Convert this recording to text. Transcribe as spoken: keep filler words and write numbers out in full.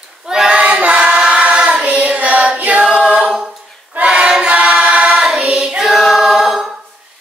Grandma, we love you. Grandma, we do.